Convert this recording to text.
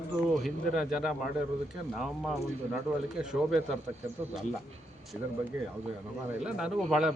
ಹಿಂದಿನ ಜನ ಮಾಡಿರೋದಕ್ಕೆ ನಮ್ಮ ಒಂದು ನಡವಳಿಕೆ ಶೋಭೆ ತರ್ತಕ್ಕಂಥದ್ದು ಅಲ್ಲ. ಇದರ ಬಗ್ಗೆ ಯಾವುದೇ ಅನುಮಾನ ಇಲ್ಲ. ನನಗೂ ಭಾಳ.